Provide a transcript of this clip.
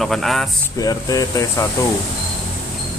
Noken As BRT T1.